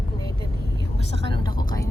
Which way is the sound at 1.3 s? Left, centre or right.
Centre.